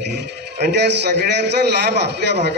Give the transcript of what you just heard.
आणि त्या सगळ्याचा लाभ आपल्या भागात.